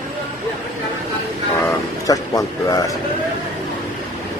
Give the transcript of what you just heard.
Just want to ask.